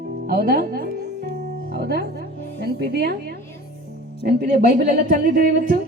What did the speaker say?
ಹೌದಾ? ಹೌದಾ? ನೆನಪಿದೆಯಾ? ನೆನಪಿದೆಯಾ? ಬೈಬಲ್ ಎಲ್ಲ ತಂದಿದ್ದೀರಿ ಇವತ್ತು?